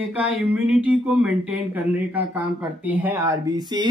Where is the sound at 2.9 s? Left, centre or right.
Centre.